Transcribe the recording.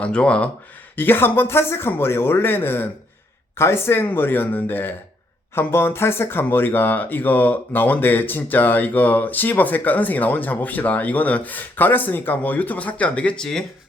안 좋아. 이게 한번 탈색한 머리예요. 원래는 갈색 머리였는데 한번 탈색한 머리가 이거 나온대. 진짜 이거 실버 색깔 은색이 나오는지 한번 봅시다. 이거는 가렸으니까 뭐 유튜브 삭제 안 되겠지.